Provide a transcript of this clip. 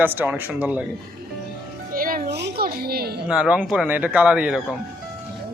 গাছটা অনেক সুন্দর লাগে। এরা রং করে। না, রং পরে না, এটা কালারই এরকম।